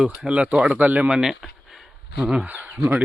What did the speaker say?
ಎಲ್ಲ ತೋಟದಲ್ಲೇ ಮನೆ. ನೋಡಿ.